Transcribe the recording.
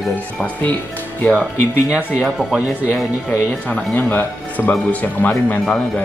Guys. Pasti ya intinya sih ya, pokoknya sih ya, ini kayaknya chananya nggak sebagus yang kemarin mentalnya.